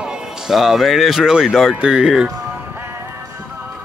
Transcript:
Oh man, it's really dark through here.